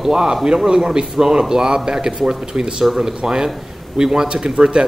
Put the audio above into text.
Blob, we don't really want to be throwing a blob back and forth between the server and the client. We want to convert that.